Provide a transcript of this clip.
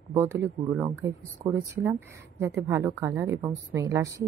বদলে গুঁড়ো লঙ্কা ইউজ করেছিলাম, যাতে ভালো কালার এবং স্মেল আসে।